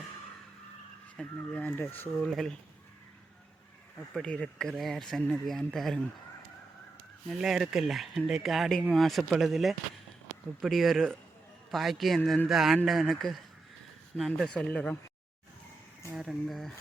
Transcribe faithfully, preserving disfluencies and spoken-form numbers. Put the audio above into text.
சன்னதியான்ற சூழல் எப்படி இருக்கிறார் சன்னதியான் பாருங்க. நல்லா இருக்குல்ல? இன்றைக்கு ஆடி மாத பொழுதில் இப்படி ஒரு பாக்கியம் தந்த ஆண்டவனுக்கு நன்றி சொல்லுறோம். பாருங்க.